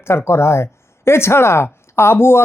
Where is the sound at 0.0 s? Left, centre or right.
Left.